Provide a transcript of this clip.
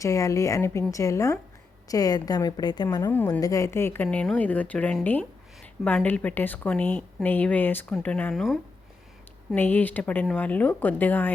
చేయాలి అనిపించేలా చేద్దాం. ఇప్పుడైతే మనం ముందుగా అయితే ఇక్కడ నేను ఇదిగో చూడండి బాండిల్ పెట్టేసుకొని నెయ్యి వేసుకుంటున్నాను. నెయ్యి ఇష్టపడిన వాళ్ళు కొద్దిగా.